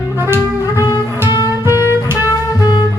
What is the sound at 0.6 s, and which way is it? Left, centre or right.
Music, centre.